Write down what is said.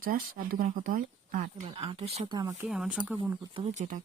4 দুগুণে কত হয়? 8। এবার 8-এর সাথে আমাকে এমন সংখ্যা গুণ করতে হবে যেটা।